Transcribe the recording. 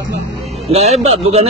Nggak hebat, bukan.